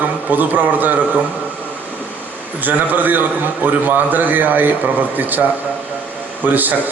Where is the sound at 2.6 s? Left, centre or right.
Right.